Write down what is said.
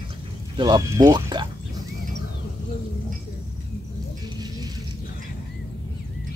Pela boca.